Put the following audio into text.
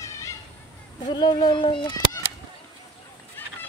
लो लो लो लो।